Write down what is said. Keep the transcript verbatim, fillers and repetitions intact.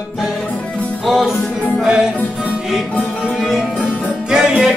Pé, coxo de pé e tudo quem é.